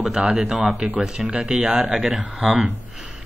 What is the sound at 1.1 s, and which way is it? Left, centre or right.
Speech, centre.